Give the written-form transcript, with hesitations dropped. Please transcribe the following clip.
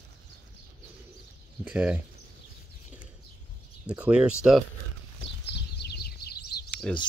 Okay. The clear stuff is